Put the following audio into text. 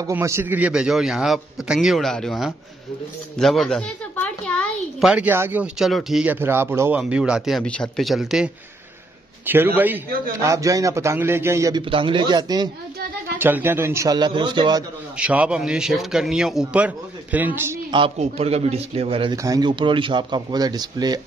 आपको मस्जिद के लिए भेजा और यहाँ पतंगे उड़ा रहे हो। हाँ जबरदस्त, पढ़ के आ गए हो। चलो ठीक है, फिर आप उड़ाओ, हम भी उड़ाते हैं। अभी छत पे चलते हैं। शेरू भाई आप जाए ना, पतंग लेके आए, ये अभी पतंग लेके आते हैं, चलते हैं। तो इंशाल्लाह फिर उसके बाद शॉप हमने शिफ्ट करनी है ऊपर, फिर आपको ऊपर का भी डिस्प्ले वगैरह दिखाएंगे। ऊपर वाली शॉप का आपको पता है डिस्प्ले।